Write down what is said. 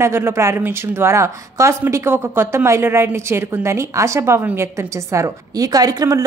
నగర్లో ప్రారంభించడం ద్వారా కాస్మెటికా ఒక కొత్త మైలురాయిని చేరుకుందని ఆశాభావం వ్యక్తం చేశారు. ఈ కార్యక్రమంలో